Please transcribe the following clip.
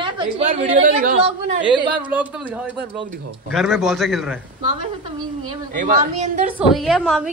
एक बार वीडियो तो दिखाओ, एक बार व्लॉग तो दिखाओ, एक बार व्लॉग दिखाओ। घर में बॉल से खेल रहा है। मामा से तमीज नहीं है बिल्कुल। मामी अंदर सोई है, मामी।